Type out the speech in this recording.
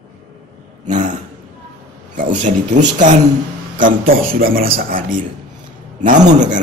Nah, nggak usah diteruskan, kan toh sudah merasa adil. Namun rekan.